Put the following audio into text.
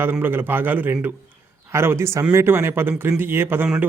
సాధనంలో గల భాగాలు 2. ఆరవది సమ్మేటివ్ అనే పదం క్రింది ఏ పదం నుండి